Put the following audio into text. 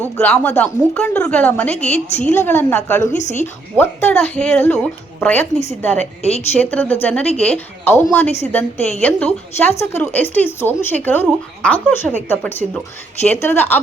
ಗ್ರಾಮದ ಮುಖಂಡರುಗಳ ಮನೆಗೆ ಚೀಲಗಳನ್ನು ಕಳುಹಿಸಿ ಒತ್ತಡ ಹೇರಲು ಪ್ರಯತ್ನಿಸಿದ್ದಾರೆ. ಈ ಕ್ಷೇತ್ರದ ಜನರಿಗೆ ಅವಮಾನಿಸಿದಂತೆ ಎಂದು ಶಾಸಕರು ಎಸ್.ಟಿ. ಸೋಮಶೇಖರ್ ಅವರು ಆಕ್ರೋಶ ವ್ಯಕ್ತಪಡಿಸಿದರು. ಕ್ಷೇತ್ರದ.